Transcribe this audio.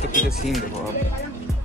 तो पीछे सीन देखो आप।